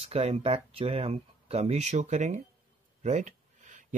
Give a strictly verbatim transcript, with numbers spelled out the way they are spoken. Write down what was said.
का इम्पैक्ट जो है हम कम ही शो करेंगे, राइट।